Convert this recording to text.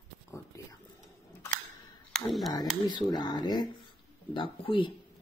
Oddio. Andare a misurare da qui.